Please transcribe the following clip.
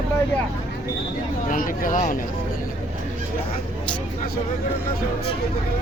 যান্ত্রিক খেলা অনেক।